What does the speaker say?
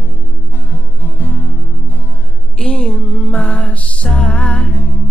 In my side.